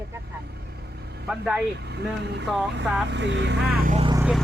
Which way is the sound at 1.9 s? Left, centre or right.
Right.